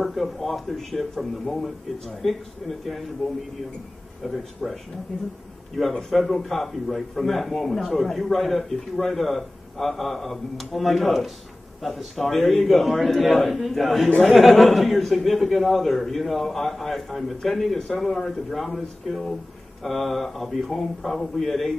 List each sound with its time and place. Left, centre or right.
0.0 s a man's voice: centre
4.2 s a man's voice: centre
5.8 s a man's voice: centre